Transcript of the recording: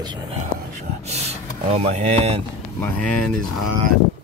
Oh, my hand. My hand is hot.